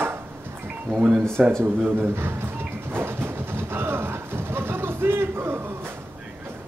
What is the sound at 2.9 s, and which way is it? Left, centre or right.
Vehicle, right.